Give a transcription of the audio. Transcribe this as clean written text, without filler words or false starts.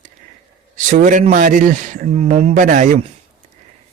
ശൂരന്മാരിൽ മുമ്പനായും.